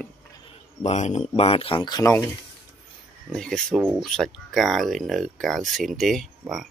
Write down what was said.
បាទនឹងបាតខាងក្នុងនេះកស៊ូសាច់កាវនៅកាវស៊ីនទេបាទ។